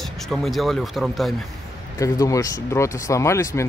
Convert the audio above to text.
Что мы делали во втором тайме. Как думаешь, дроты сломались?